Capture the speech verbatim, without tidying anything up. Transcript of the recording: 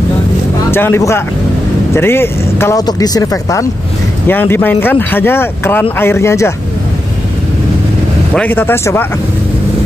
Jangan dibuka. Jadi kalau untuk disinfektan yang dimainkan hanya keran airnya aja. Boleh kita tes coba.